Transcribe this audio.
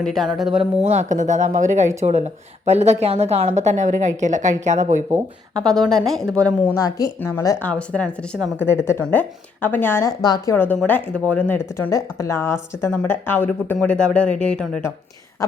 വേണ്ടിയിട്ടാണ് കേട്ടോ ഇതുപോലെ മൂന്നാക്കുന്നത്. അതാകുമ്പോൾ അവർ കഴിച്ചോളുമല്ലോ. വലുതൊക്കെയാണെന്ന് കാണുമ്പോൾ തന്നെ അവർ കഴിക്കാതെ പോയി പോകും. അപ്പോൾ അതുകൊണ്ട് തന്നെ ഇതുപോലെ മൂന്നാക്കി നമ്മൾ ആവശ്യത്തിനനുസരിച്ച് നമുക്കിത് എടുത്തിട്ടുണ്ട്. അപ്പോൾ ഞാൻ ബാക്കിയുള്ളതും കൂടെ ഇതുപോലെ ഒന്ന് എടുത്തിട്ടുണ്ട്. അപ്പോൾ ലാസ്റ്റത്തെ നമ്മുടെ ആ ഒരു പുട്ടും കൂടി ഇതവിടെ റെഡി ആയിട്ടുണ്ട് കേട്ടോ.